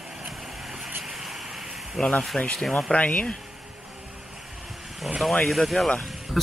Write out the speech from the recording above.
Lá na frente tem uma prainha. Vamos dar uma ida até lá.